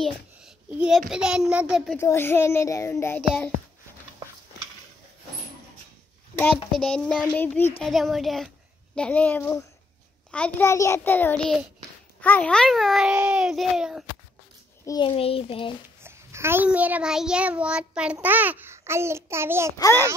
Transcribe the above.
ये प्रेरणा ते पेट्रोल लेने। प्रेरणा में भी ताजा मोटा डने वो तारी तारी हो रही है। हर हर महादेव। ये मेरी बहन। हाय, मेरा भाई है, बहुत पढ़ता है और लिखता भी अच्छा है।